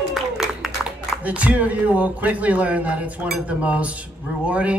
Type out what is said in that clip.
The two of you will quickly learn that it's one of the most rewarding.